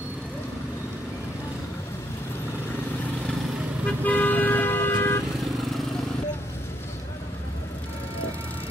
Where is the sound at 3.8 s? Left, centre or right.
Left.